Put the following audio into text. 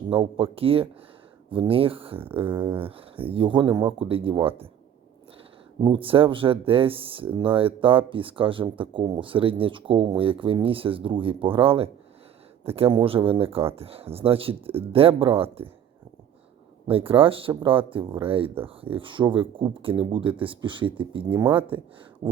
Навпаки, в них його нема куди дівати. Ну, це вже десь на етапі, скажімо, такому середнячковому, як ви місяць, другий пограли, таке може виникати. Значить, де брати? Найкраще брати в рейдах. Якщо ви кубки не будете спішити піднімати,